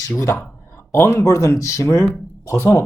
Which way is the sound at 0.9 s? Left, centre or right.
Left.